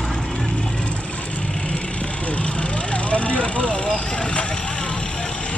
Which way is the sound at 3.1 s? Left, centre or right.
Left.